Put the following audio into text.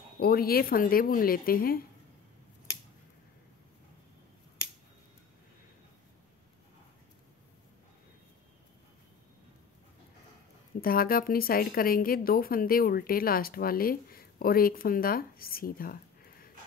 और ये फंदे बुन लेते हैं। धागा अपनी साइड करेंगे, दो फंदे उल्टे लास्ट वाले और एक फंदा सीधा।